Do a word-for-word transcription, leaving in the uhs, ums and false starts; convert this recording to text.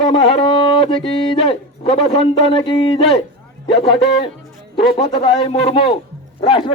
महाराज की जय, सब संतन की जय. यासाठी द्रौपदाताई मुर्मू राष्ट्र.